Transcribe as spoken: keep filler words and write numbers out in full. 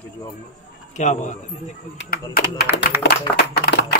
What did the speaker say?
भिजवाऊंगा। क्या बात है, देखो जी। कल।